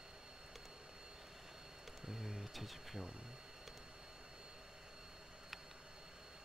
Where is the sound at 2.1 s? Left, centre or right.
Centre.